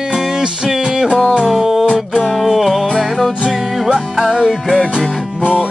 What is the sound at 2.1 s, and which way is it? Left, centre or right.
Music, centre.